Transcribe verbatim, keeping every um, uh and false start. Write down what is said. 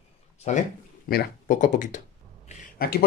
¿Sale? Mira, poco a poquito. Aquí por